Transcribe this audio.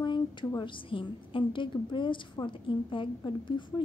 Towards him, and Dick braced for the impact, but before